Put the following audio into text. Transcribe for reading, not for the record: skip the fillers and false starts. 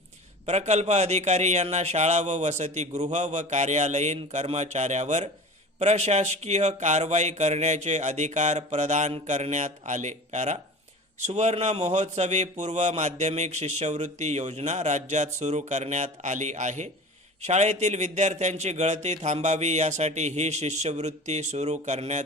प्रकल्प अधिकारी यांना शाळा व वसतिगृह व कार्यालयीन कर्मचाऱ्यावर प्रशासकीय कारवाई करण्याचे अधिकार प्रदान करण्यात आले. पॅरा. सुवर्ण महोत्सवी पूर्व माध्यमिक शिष्यवृत्ती योजना राज्यात सुरू करण्यात आली आहे. शाळेतील विद्यार्थ्यांची गळती थांबावी यासाठी ही शिष्यवृत्ती सुरू करण्यात.